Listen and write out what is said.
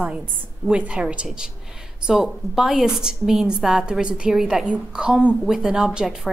Science with heritage. So biased means that there is a theory that you come with an object for.